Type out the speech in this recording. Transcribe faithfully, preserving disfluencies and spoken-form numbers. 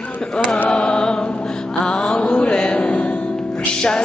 Rome à Angoulême.